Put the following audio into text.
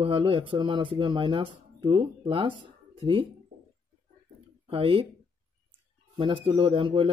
বহালোঁ। এক্সৰ মান আছে কিমান? -2 plus 3 5। Minus tour লগত এম কৰিলে।